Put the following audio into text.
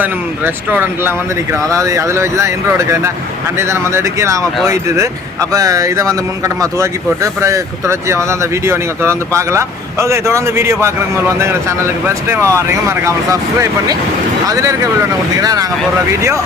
ரெஸ்டாரண்ட்லாம் வந்து நிற்கிறோம். அதாவது அதில் வச்சு தான் இன்ட்ரோ எடுக்கிறேன். அன்றைய தினம் வந்து எடுக்க நாம் போயிட்டுது. அப்போ இதை வந்து முன்கடமாக துவக்கி போட்டு அப்புறம் தொடர்ச்சியாக வந்து அந்த வீடியோ நீங்கள் தொடர்ந்து பார்க்கலாம். ஓகே, தொடர்ந்து வீடியோ பார்க்குறதுக்கு முதல்ல வந்து எங்கள் சேனலுக்கு ஃபஸ்ட் டைம் வர்றீங்க, மறக்காமல் சப்ஸ்கிரைப் பண்ணி அதில் இருக்க பெல் ஒன்று கொடுத்தீங்கன்னா நாங்கள் போடுற வீடியோ.